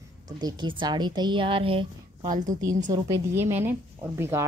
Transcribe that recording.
तो देखिए साड़ी तैयार है। फालतू 300 रुपये दिए मैंने और बिगाड़।